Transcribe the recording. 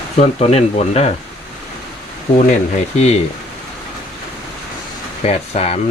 ส่วนตัวเน้นบนเด้อ ผู้เน้นให้ที่ 83